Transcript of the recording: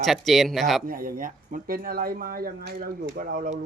ชัดเจนนะครับ เนี่ยอย่างเงี้ยมันเป็นอะไรมายังไงเราอยู่กับเราเรา